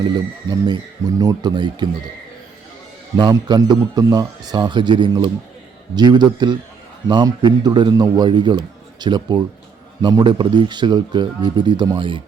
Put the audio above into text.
നമ്മെ മുന്നോട്ട് നയിക്കുന്നത്. നാം കണ്ടുമുട്ടുന്ന സാഹചര്യങ്ങളും ജീവിതത്തിൽ നാം പിന്തുടരുന്ന വഴികളും ചിലപ്പോൾ നമ്മുടെ പ്രതീക്ഷകൾക്ക് വിപരീതമായേക്കാം.